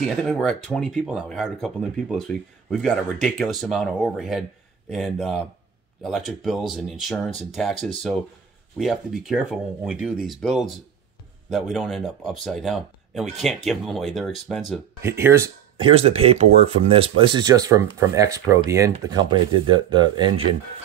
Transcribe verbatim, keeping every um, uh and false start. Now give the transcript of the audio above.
I think we're at twenty people now. We hired a couple new people this week. We've got a ridiculous amount of overhead and uh, electric bills and insurance and taxes. So we have to be careful when we do these builds that we don't end up upside down, and we can't give them away. They're expensive. Here's, here's the paperwork from this, but this is just from, from X-Pro, the end, the company that did the, the engine.